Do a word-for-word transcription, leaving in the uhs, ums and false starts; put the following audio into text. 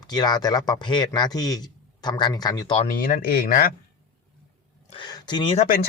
กีฬาแต่ละประเภทนะที่ทำการแข่งขันอยู่ตอนนี้นั่นเองนะ ทีนี้ถ้าเป็น